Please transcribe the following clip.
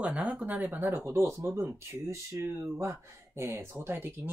が長くなればなるほど、その分吸収は、相対的に。